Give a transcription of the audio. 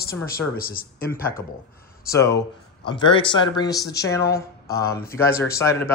Customer service is impeccable. So I'm very excited to bring this to the channel. If you guys are excited about